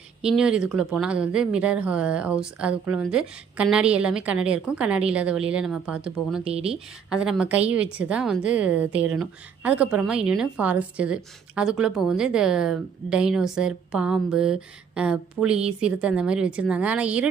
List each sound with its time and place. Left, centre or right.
0.3 s speech: centre
6.4 s speech: centre
7.1 s speech: centre